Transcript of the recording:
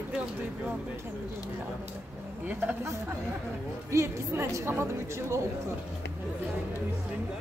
Bir an duygulandım kendi kendime. Bir etkisinden çıkamadım, 3 yıl oldu.